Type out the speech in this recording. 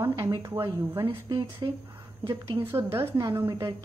Emit हुआ U1 speed से। जब 310 नैनोमीटर।